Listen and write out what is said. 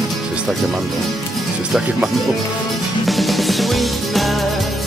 Se está quemando, se está quemando.